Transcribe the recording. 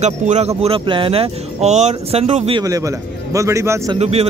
का पूरा का पूरा प्लान है और सनरूफ भी अवेलेबल है। बहुत बड़ी बात, सनरूफ भी।